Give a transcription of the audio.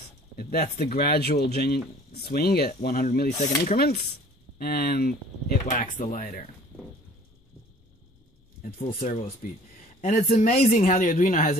That's the gradual genuine swing at 100 millisecond increments, and it whacks the lighter at full servo speed. And it's amazing how the Arduino has